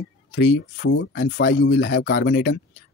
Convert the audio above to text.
3, 4 and 5 you will have carbon atom.